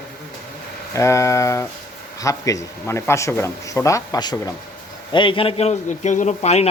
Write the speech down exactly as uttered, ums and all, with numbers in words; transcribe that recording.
Half KG, মানে পাঁচশো গ্রাম soda, পাঁচশো গ্রাম। এই এখানে কেউ কেউ যেন পানি না।